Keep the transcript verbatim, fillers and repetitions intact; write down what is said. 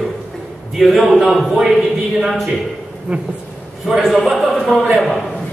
De rău n-am voie, de bine n-am ce. Și-o rezolvat toată problema.